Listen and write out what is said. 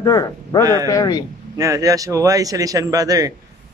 Brother Perry. Yeah, so why Salesian brother?